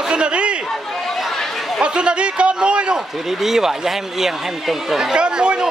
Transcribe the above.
สุนารี เอาสุนารีเกินมวยนู่ ถือดีๆว่ะอย่าให้มันเอียงให้มันตรงๆ เกินมวยนู่